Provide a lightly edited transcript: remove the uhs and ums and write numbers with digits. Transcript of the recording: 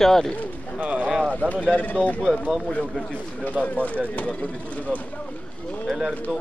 Are. A, dar nu le are două băiat, mamule, au găsit, le-au dat partea aceea, că de sus le-au dat. Ele are două.